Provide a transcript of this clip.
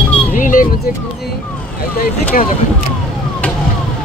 री लेक मुझे कुजी।